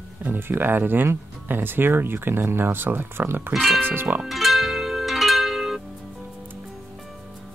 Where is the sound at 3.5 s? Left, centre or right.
Centre.